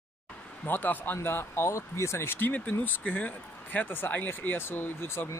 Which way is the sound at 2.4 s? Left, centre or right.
Left.